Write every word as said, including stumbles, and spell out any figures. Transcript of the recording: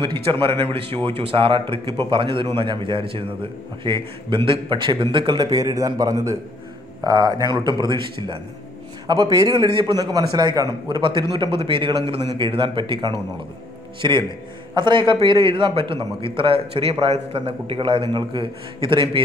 ടീച്ചർമാർ എന്നെ വിളിച്ച് ചോദിച്ചു, സാറാ ട്രിക്ക് ഇപ്പോൾ പറഞ്ഞു തരുമെന്നാണ് ഞാൻ വിചാരിച്ചിരുന്നത്, പക്ഷേ ബന്ധു പക്ഷേ ബന്ധുക്കളുടെ പേരെഴുതാൻ പറഞ്ഞത് ഞങ്ങളൊട്ടും പ്രതീക്ഷിച്ചില്ല എന്ന്. അപ്പോൾ പേരുകൾ എഴുതിയപ്പോൾ നിങ്ങൾക്ക് മനസ്സിലായി കാണും, ഒരു പത്തിരുന്നൂറ്റമ്പത് പേരുകളെങ്കിലും നിങ്ങൾക്ക് എഴുതാൻ പറ്റി കാണുമെന്നുള്ളത് ശരിയല്ലേ? അത്രയൊക്കെ പേര് എഴുതാൻ പറ്റും നമുക്ക്. ഇത്ര ചെറിയ പ്രായത്തിൽ തന്നെ കുട്ടികളായ നിങ്ങൾക്ക് ഇത്രയും പേര്.